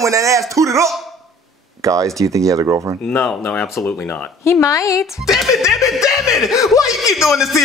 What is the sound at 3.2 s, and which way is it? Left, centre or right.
Speech, centre.